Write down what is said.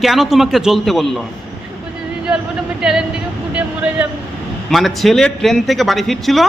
কেন তোমাকে জ্বলতে বললো? বলছে, যদি জ্বলবো না আমি ট্রেন থেকে ফুটে মরে যাবো। মানে ছেলে ট্রেন থেকে বাড়ি ফিরছিল?